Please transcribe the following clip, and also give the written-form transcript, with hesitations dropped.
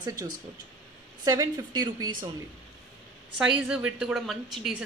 చూసుకోవచ్చు. 750 rupees only. Size width కూడా మంచి డీసెంట్.